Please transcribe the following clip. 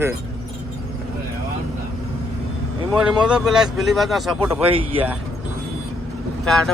એમો તો પેલી બાજુના સપોર્ટ ભરી ગયા.